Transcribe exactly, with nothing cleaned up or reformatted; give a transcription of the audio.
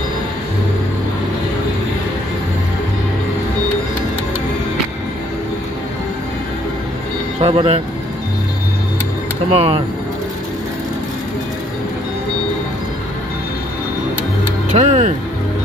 Sorry about that. Come on. Turn.